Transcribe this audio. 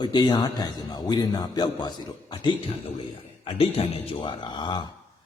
တရားထိုင်စဉ်မှာဝေဒနာပျောက်ပါစေတော့အဓိဋ္ဌာန်လုပ်လိုက်ရတယ်။အဓိဋ္ဌာန်နဲ့ကြော်ရတာ။